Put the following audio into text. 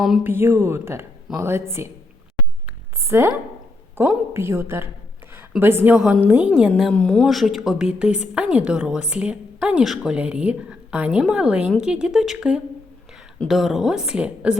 Комп'ютер. Молодці. Це комп'ютер. Без нього нині не можуть обійтись ані дорослі, ані школярі, ані маленькі діточки. Дорослі.